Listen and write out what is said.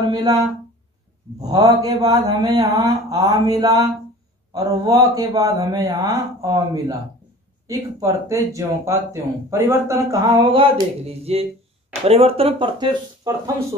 मिला, भ के बाद हमें यहाँ आ मिला और व के बाद हमें यहाँ अ मिला। एक प्रत्यय ज्यों का त्यों। परिवर्तन कहाँ होगा देख लीजिए। परिवर्तन प्रथम।